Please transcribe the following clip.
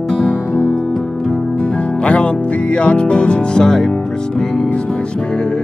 I haunt the oxbows and cypress knees, my spirit.